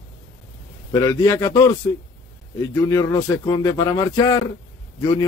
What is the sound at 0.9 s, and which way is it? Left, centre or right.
Speech, centre.